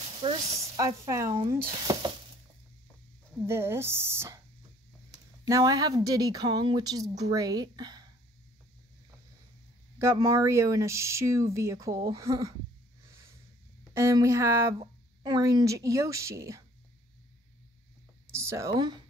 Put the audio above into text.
First, I found this. Now I have Diddy Kong, which is great. Got Mario in a shoe vehicle. And we have Orange Yoshi. So,